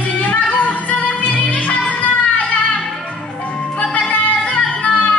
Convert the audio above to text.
Не могу, в целом мире лишь одна я, вот такая заводная.